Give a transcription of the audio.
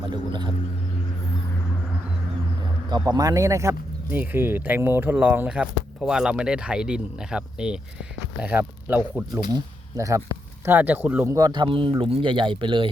มาดูนะครับ ก็ประมาณนี้นะครับ นี่คือแตงโมทดลองนะครับ เพราะว่าเราไม่ได้ไถดินนะครับ นี่ นะครับ เราขุดหลุมนะครับ ถ้าจะขุดหลุมก็ทำหลุมใหญ่ ๆ ไปเลย